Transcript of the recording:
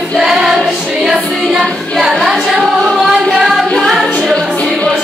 В тебе шия синя, я наче голубонька, наче ластівочка.